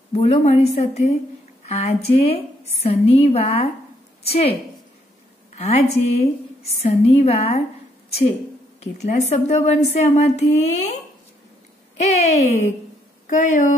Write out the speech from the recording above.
બોલો મારી સાથે, આજે શનિવાર છે. આજે શનિવાર છે. કેટલા શબ્દો બનશે આમાંથી? એક. કયો?